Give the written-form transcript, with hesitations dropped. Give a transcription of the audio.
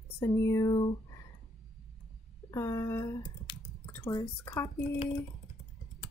It's a new Taurus copy.